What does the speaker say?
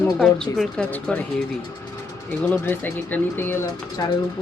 কারচুপির কাজ করা। হেভি। এগুলো ড্রেস এক একটা নিতে গেলে 4-এর উপর।